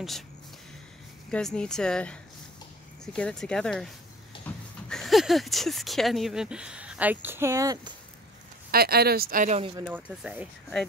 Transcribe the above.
You guys need to get it together. I just can't even, I can't, I don't even know what to say.